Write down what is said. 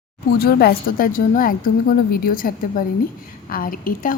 পুজোর ব্যস্ততার জন্য একদমই কোনো ভিডিও ছাড়তে পারিনি। আর এটা